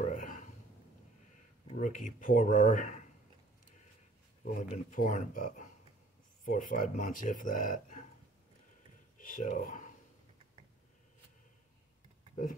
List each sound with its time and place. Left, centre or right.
0.0 s a sound: left
1.7 s speech: left
4.6 s speech: left
9.2 s speech: left